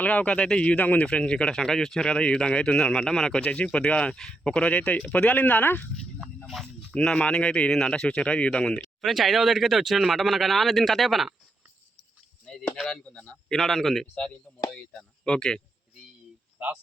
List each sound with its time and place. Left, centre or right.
0.0 s speech: left
6.5 s speech: centre
6.9 s speech: left
9.0 s speech: centre
13.0 s speech: centre
14.7 s speech: centre